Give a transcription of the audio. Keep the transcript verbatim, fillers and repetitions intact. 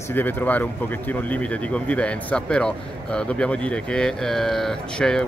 Si deve trovare un pochettino un limite di convivenza, però eh, dobbiamo dire che eh, c'è.